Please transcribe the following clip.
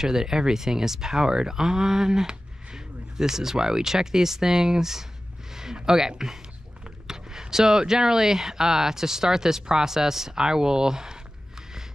Sure that everything is powered on. This is why we check these things. Okay. So generally, to start this process, I will